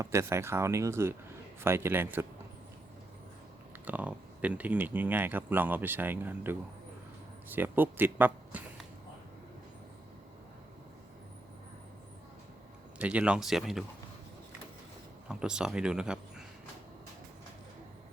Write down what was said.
แต่สายขาวนี่ก็คือไฟจะแรงสุด ก็เป็นเทคนิคง่ายๆครับ ลองเอาไปใช้งานดู เสียบปุ๊บติดปั๊บ เดี๋ยวจะลองเสียบให้ดู ลองทดสอบให้ดูนะครับ